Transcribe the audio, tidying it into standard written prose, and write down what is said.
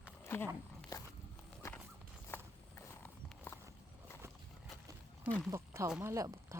เฮียน บักเฒ่ามาแล้ว บักเฒ่า